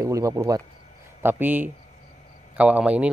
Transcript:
50 watt. Tapi kalau sama ini